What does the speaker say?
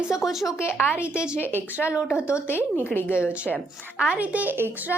શકો છો કે આ રીતે જે એક્સ્ટ્રા લોટ હતો તે નીકળી ગયો છે. આ રીતે એક્સ્ટ્રા.